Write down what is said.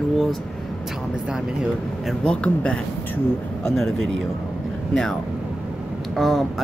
Wolves, Thomas Diamond here, and welcome back to another video. Now, I